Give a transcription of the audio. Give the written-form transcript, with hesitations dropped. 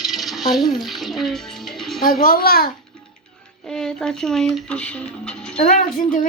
Harbi mi? Evet. Bak valla. Evet, açmayı unutmuşum. Ömer bak seni döverim.